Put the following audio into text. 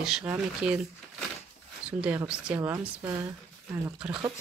Шыға ма екен, сондай қылып істей аламыз ба? Мынаны қырқып.